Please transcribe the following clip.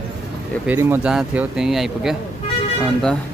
यो फेरि म जहाँ थियो त्यहीँ आइपुगेँ। अन्त।